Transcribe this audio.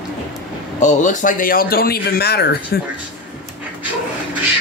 Oh, it looks like they all don't even matter.